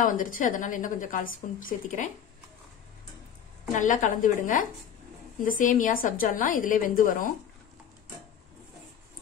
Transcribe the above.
வந்துருச்சு, அதனால இன்னும் கொஞ்சம் 1/4 ஸ்பூன் சேர்த்திக்கிறேன். நல்லா கலந்து விடுங்க. இந்த சேமியா சப்ஜாலாம் இதிலே வெந்து வரும்.